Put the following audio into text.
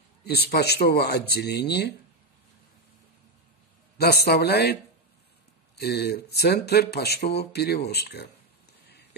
Из почтового отделения доставляет центр почтового перевозка.